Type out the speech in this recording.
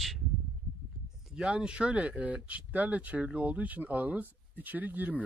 Yani şöyle çitlerle çevrili olduğu için alanınız içeri girmiyor.